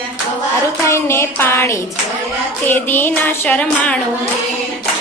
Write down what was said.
હારું થઈને પાણી તે દીના શરમાણું રે.